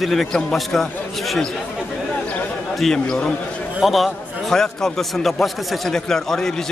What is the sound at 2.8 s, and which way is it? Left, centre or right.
A man's voice, centre.